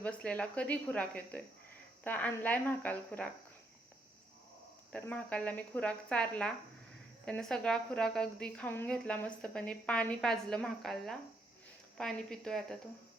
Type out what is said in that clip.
बसलेला कधी खुराक येतोय, तर आणलाय महाकाल खुराक. तर महाकालला मी खुराक चारला, त्यानं सगळा खुराक अगदी खाऊन घेतला मस्तपणे. पाणी पाजलं महाकालला, पाणी पितोय आता तो.